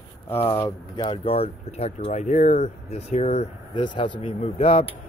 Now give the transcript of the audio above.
You got a guard protector right here. This here, this has to be moved up.